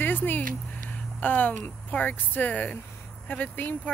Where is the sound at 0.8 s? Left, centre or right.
Left.